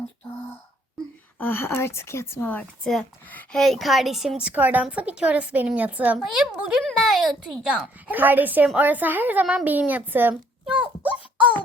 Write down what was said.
Oldu. Ah, artık yatma vakti. Hey kardeşim, çık oradan. Tabii ki orası benim yatağım. Hayır, bugün ben yatacağım. Kardeşim, orası her zaman benim yatağım. Ya uf.